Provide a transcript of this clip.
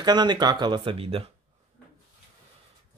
Так вона не какала з обіда.